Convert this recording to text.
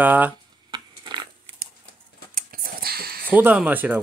소다 맛이라고.